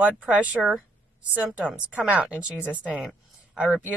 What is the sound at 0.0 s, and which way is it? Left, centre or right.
Speech, right.